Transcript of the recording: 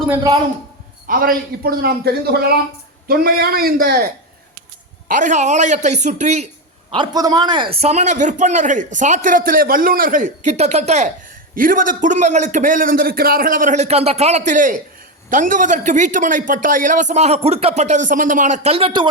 என்றாலும் அவரை இப்பொழுது நாம் தெரிந்து கொள்ளலாம். தொன்மையான இந்த அருக ஆலயத்தை சுற்றி அற்புதமான சமண விற்பன்னர்கள், சாத்திரத்திலே வல்லுநர்கள் கிட்டத்தட்ட 20 குடும்பங்களுக்கு மேலிருந்திருக்கிறார்கள். அவர்களுக்கு அந்த காலத்திலே தங்குவதற்கு வீட்டுமனை பட்டா இலவசமாக கொடுக்கப்பட்டது சம்பந்தமான கல்வெட்டு.